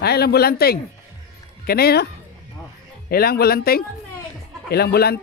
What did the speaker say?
Ay, ilang bulanting? Kani no? Ilang bulanting? Ilang bulanting?